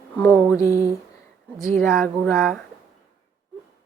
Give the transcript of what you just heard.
মৌরি, জিরা গুঁড়া।